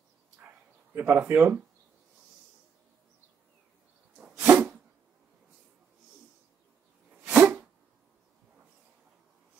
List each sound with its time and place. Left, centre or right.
0.9 s speech: right
4.4 s sneeze: right
7.2 s a sound: right